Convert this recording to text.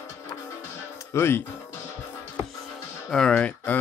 Oy. All right.